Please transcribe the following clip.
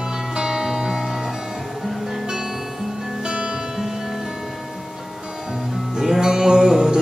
你让我的。